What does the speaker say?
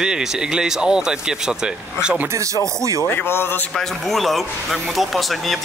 Ik lees altijd kipsaté. Zo, maar dit is wel goed hoor. Ik heb altijd als ik bij zo'n boer loop, dat ik moet oppassen dat ik niet op